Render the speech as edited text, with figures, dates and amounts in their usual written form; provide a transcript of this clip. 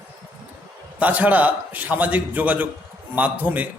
তাছাড়া সামাজিক যোগাযোগ মাধ্যমে।